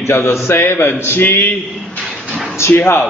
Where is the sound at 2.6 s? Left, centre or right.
Left.